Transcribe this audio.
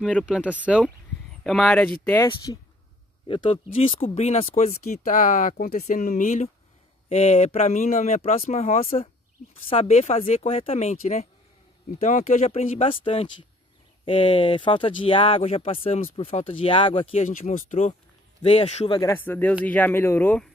Primeira plantação, é uma área de teste. Eu tô descobrindo as coisas que tá acontecendo no milho. Pra mim, na minha próxima roça, saber fazer corretamente, né? Então aqui eu já aprendi bastante. Falta de água, já passamos por falta de água aqui, a gente mostrou. Veio a chuva, graças a Deus, e já melhorou.